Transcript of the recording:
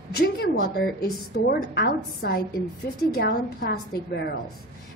Drinking water is stored outside in 50-gallon plastic barrels.